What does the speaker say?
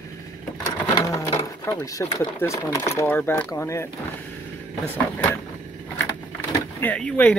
Probably should put this one's bar back on it. That's all good. Yeah, you wait.